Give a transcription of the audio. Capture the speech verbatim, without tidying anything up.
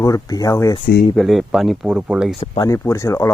বিয়া হৈ আছে। এইফালে পানী পৰিব লাগিছে, পানী পৰিছিল অলপ।